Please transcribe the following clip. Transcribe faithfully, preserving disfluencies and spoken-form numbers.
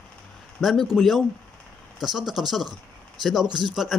من منكم اليوم تصدق بصدقة؟ سيدنا أبو بكر الصديق قال.